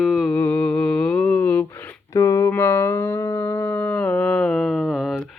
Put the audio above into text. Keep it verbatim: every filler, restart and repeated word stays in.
রূপ তোমার।